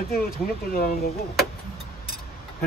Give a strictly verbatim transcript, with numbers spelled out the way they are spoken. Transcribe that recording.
벨트 장력 조절하는 거고.